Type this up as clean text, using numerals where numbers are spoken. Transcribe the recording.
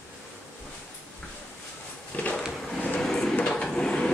(no speech)